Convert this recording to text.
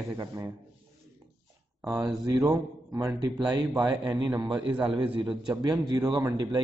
कैसे करते हैं। Zero multiply by any number is always zero. जब भी हम जीरो का मल्टीप्लाई